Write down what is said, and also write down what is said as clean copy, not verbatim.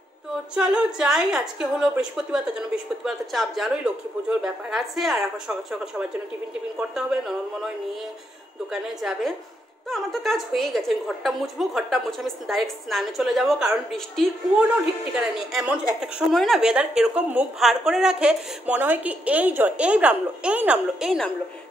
তো চলো যাই, আজকে হলো বৃহস্পতিবার, তার জন্য বৃহস্পতিবার তো চাপ জানোই, লক্ষ্মী পুজোর ব্যাপার আছে। আর এখন সকাল সকাল সবার জন্য টিফিন টিফিন করতে হবে, ননদ মনে হয় নিয়ে দোকানে যাবে। তো আমার তো কাজ হয়ে গেছে, আমি ঘরটা মুছবো, ঘরটা মুছে আমি ডাইরেক্ট স্নানে চলে যাবো, কারণ বৃষ্টির কোনো ঠিক ঠিকানা নেই। এমন এক এক সময় না ওয়েদার এরকম মুখ ভার করে রাখে, মনে হয় কি এই জল এই নামলো, এই নামলো, এই নামলো।